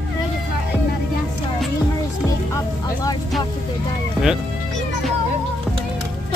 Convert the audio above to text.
Predator in Madagascar, lemurs make up a large part of their diet. Yeah.